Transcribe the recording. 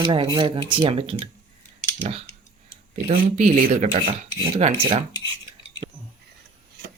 വേഗം വേഗം ചെയ്യാൻ പറ്റുന്നുണ്ട് കേട്ടോ. ഇതൊന്ന് പീൽ ചെയ്തെടുക്കട്ടെ കേട്ടോ, എന്നിട്ട് കാണിച്ചു തരാം.